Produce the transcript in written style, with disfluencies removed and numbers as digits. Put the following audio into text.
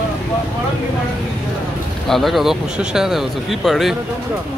هلکه دا خو څه شی دی اوس کی پړې.